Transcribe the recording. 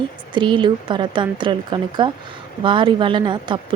స్త్రీలు పరతంత్రులు కనుక వారి వలన తప్పులు.